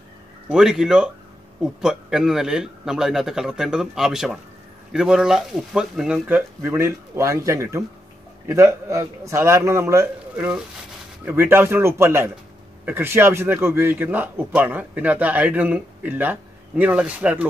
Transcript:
1 kilo ഉപ്പ് എന്ന നിലയിൽ നമ്മൾ അതിനകത്ത് കലർത്തേണ്ടതും ആവശ്യമാണ്. ഇതുപോലുള്ള ഉപ്പ് നിങ്ങൾക്ക് വിപണിയിൽ വാങ്ങിക്കാൻ കിട്ടും. ഇത് സാധാരണ നമ്മൾ ഒരു വീട്ടാവശ്യത്തിനുള്ള ഉപ്പല്ല, ഇത് കൃഷി ആവശ്യത്തിനൊക്കെ ഉപയോഗിക്കുന്ന ഉപ്പാണ്. ഇതിനകത്ത് അയഡിനൊന്നും ഇല്ല. ഇങ്ങനെയുള്ള ക്രിസ്റ്റലായിട്ടുള്ള